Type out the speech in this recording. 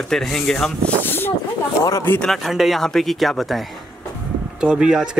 करते रहेंगे हम। और अभी इतना ठंड है यहाँ पे कि क्या बताएं। तो अभी आज का।